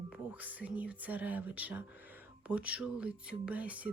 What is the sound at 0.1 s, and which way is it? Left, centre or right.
Speech, centre.